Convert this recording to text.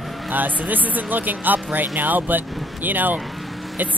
So this isn't looking up right now, but, you know, it's